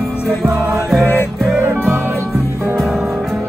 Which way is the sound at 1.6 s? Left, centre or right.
Right.